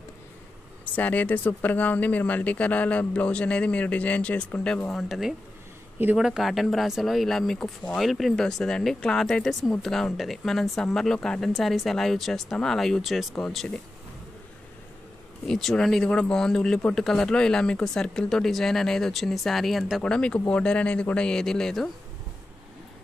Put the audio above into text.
శారీ అయితే సూపర్గా ఉంది. మీరు multi colour blouse అనేది మీరు డిజైన్ చేసుకుంటే బాగుంటుంది. ఇది కూడా కాటన్ బ్రాసోలో ఇలా మీకు ఫాయిల్ ప్రింట్ వస్తుందండి. క్లాత్ అయితే స్మూత్గా ఉంటుంది. మనం సమ్మర్లో కాటన్ శారీస్ ఎలా యూజ్ చేస్తామో అలా యూజ్ చేసుకోవచ్చు. ఇది చూడండి, ఇది కూడా బాగుంది. ఉల్లి పొట్టు కలర్లో ఇలా మీకు సర్కిల్తో డిజైన్ అనేది వచ్చింది. శారీ అంతా కూడా మీకు బోర్డర్ అనేది కూడా ఏదీ లేదు.